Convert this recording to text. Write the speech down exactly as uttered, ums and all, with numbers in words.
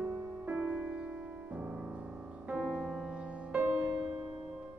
(no speech)